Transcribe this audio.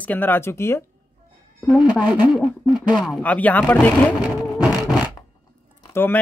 इसके अंदर आ चुकी है। अब यहाँ पर देखिए, तो मैं